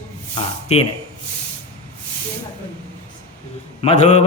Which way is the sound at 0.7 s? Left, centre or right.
Left.